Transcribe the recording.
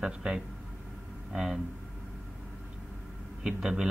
Subscribe and hit the bell.